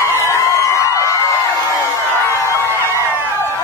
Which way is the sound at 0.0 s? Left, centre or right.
Left.